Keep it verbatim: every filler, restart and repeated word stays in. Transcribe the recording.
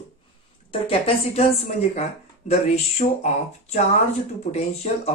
तर कॅपॅसिटन्स म्हणजे काय? The ratio of charge to potential.